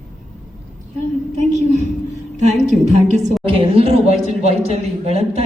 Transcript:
Thank you. Thank you, thank you so ಎಲ್ಲರೂ white and white ಅಲ್ಲಿ ಬೆಳಗ್ತಾ.